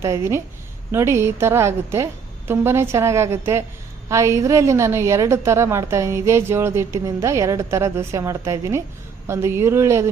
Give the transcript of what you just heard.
ಇದ್ದೀನಿ. ನೋಡಿ, ಈ ಥರ ಆಗುತ್ತೆ, ತುಂಬಾ ಚೆನ್ನಾಗಾಗುತ್ತೆ. ಇದರಲ್ಲಿ ನಾನು ಎರಡು ಥರ ಮಾಡ್ತಾಯಿದ್ದೀನಿ. ಇದೇ ಜೋಳದ ಹಿಟ್ಟಿನಿಂದ ಎರಡು ಥರ ದೋಸೆ ಮಾಡ್ತಾಯಿದ್ದೀನಿ. ಒಂದು ಈರುಳ್ಳಿ ಅದು.